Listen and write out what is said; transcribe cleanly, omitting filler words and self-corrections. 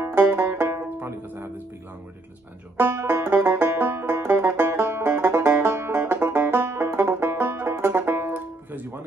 It's probably because I have this big, long, ridiculous banjo. Because you want